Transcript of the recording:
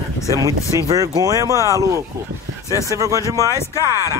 Você é muito sem vergonha, maluco. Você é sem vergonha demais, cara.